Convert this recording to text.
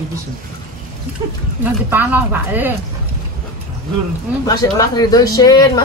Nanti panas, Pak. Mas Ridho isin, Mas.